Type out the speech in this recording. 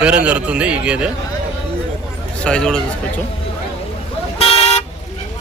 బేరం జరుగుతుంది. ఈ గేదె సైజు కూడా చూసుకోవచ్చు.